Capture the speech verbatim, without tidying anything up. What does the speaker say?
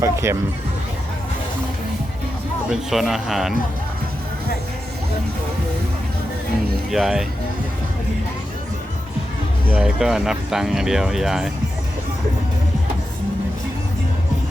ปลาเค็ม ก็เป็นโซนอาหาร อืม ยาย ยายก็นับตังค์อย่างเดียวยาย